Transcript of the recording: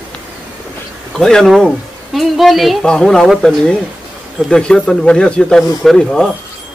कही नु। बोली। पाहुन आवत तनी तो देखियो तनी बढ़िया से तब करी ह।